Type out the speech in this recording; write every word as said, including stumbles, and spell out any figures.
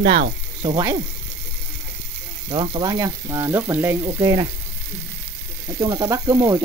Đào sầu hoái. Đó các bác nha, mà nước mình lên ok này. Nói chung là các bác cứ mồi.